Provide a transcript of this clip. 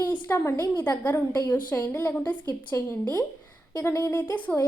మీ ఇష్టం అండి, మీ దగ్గర ఉంటే యూజ్ చేయండి, లేకుంటే స్కిప్ చేయండి. ఇక నేనైతే సోయా.